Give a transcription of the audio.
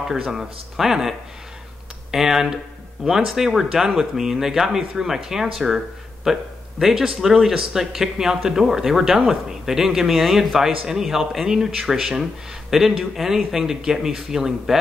On this planet. And once they were done with me and they got me through my cancer, but they just literally just like kicked me out the door. They were done with me. They didn't give me any advice, any help, any nutrition. They didn't do anything to get me feeling better.